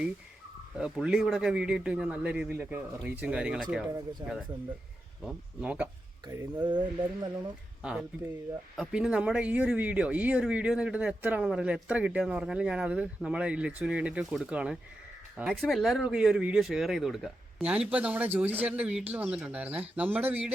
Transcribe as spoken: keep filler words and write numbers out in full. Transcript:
ഏ, പുള്ളി ഇവിടെ വീഡിയോ ഇട്ട് കഴിഞ്ഞാൽ നല്ല രീതിയിലൊക്കെ റീച്ചും കാര്യങ്ങളൊക്കെ ആവും. കിട്ടാനൊക്കെ ചാൻസ് ഉണ്ട്. അപ്പം നോക്കാം. കഴിയുന്നത് എല്ലാവരും നല്ലോണം ഹെൽപ്പ് ചെയ്യുക. ആ, പിന്നെ നമ്മുടെ ഈ ഒരു വീഡിയോ ഈ ഒരു വീഡിയോ കിട്ടുന്ന എത്ര ആണെന്ന് അറിയില്ല. എത്ര കിട്ടിയെന്ന് പറഞ്ഞാൽ ഞാനത് നമ്മളെ ലച്ചുവിന് വേണ്ടിയിട്ട് കൊടുക്കുകയാണ്. മാക്സിമം എല്ലാവരും ഈ ഒരു വീഡിയോ ഷെയർ ചെയ്ത് കൊടുക്കുക. ഞാനിപ്പോൾ നമ്മുടെ ജോജി ചേട്ടന്റെ വീട്ടിൽ വന്നിട്ടുണ്ടായിരുന്നേ. നമ്മുടെ വീട്.